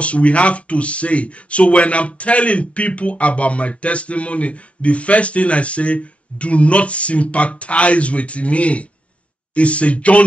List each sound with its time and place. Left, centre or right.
0.0 s speech: left